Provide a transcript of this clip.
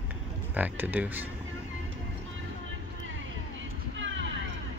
Back to deuce.